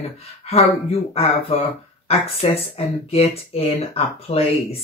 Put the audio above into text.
How you have access and get in a place.